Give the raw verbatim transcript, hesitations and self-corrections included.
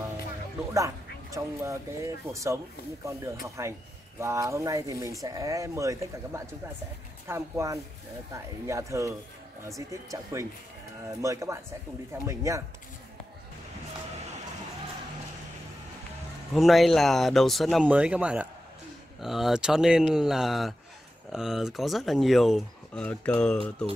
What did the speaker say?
Đỗ đạt trong cái cuộc sống cũng như con đường học hành. Và hôm nay thì mình sẽ mời tất cả các bạn chúng ta sẽ tham quan tại nhà thờ di tích Trạng Quỳnh. À, mời các bạn sẽ cùng đi theo mình nhá. Hôm nay là đầu xuân năm mới các bạn ạ. À, cho nên là à, có rất là nhiều à, cờ tổ.